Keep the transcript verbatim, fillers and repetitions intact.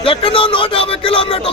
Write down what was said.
ఎక్కడో నూట యాభై కిలోమీటర్లు.